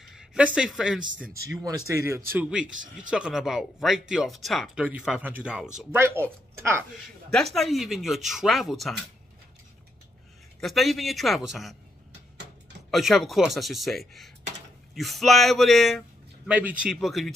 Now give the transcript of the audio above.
Let's say, for instance, you want to stay there 2 weeks. You're talking about right there off top, $3,500. Right off top. That's not even your travel time. That's not even your travel time. Or travel cost, I should say. You fly over there, maybe cheaper because you